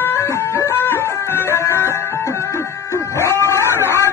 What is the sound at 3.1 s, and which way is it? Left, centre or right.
Dog, left.